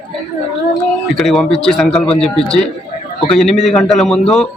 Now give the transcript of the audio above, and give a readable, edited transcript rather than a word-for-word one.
ఇక్కడికి పంపించి సంకల్పం చెప్పించి ఒక 8 గంటల ముందు.